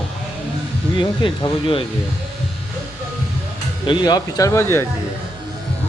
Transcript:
여기 형태를 잡아줘야지. 여기가 앞이 짧아져야지.